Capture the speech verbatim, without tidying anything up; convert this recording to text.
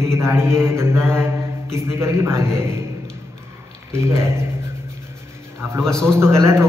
की दाढ़ी है, गंदा है, किसने करेगी, भाग जाएगी, ठीक है। आप लोग का सोच तो गलत हो।